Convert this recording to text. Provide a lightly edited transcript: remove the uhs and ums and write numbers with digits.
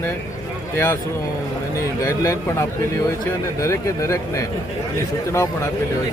ત્યાં એની ગાઈડલાઈન પણ આપેલી હોય છે અને દરેકે દરેકને એની સૂચનાઓ પણ આપેલી હોય છે.